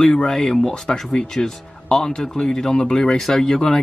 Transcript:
Blu-ray and what special features aren't included on the Blu-ray. So you're going to